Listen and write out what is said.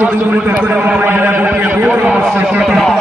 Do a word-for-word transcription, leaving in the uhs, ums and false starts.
ଦ୍ୱିଗୁଣିତ କରିବା ପାଇଁ ହେଲେ ଗୋଟିଏ ଗୋଲ ଆବଶ୍ୟକତା।